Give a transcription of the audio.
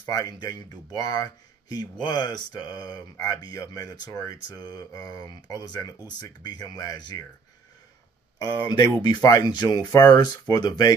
Fighting Daniel Dubois. He was the IBF mandatory to Olexander Usyk, beat him last year. They will be fighting June 1st for the vacant.